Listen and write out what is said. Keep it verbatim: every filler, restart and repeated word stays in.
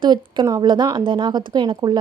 வைக்கணும், அவ்வளோதான் அந்த நாகத்துக்கும் எனக்குள்ள.